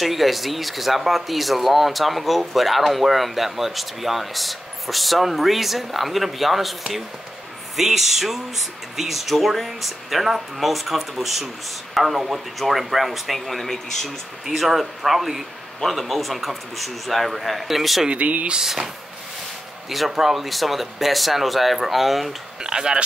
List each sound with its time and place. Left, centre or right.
0.0 s speech: centre
18.1 s speech: right
18.5 s speech: centre
19.9 s speech: centre
22.6 s speech: centre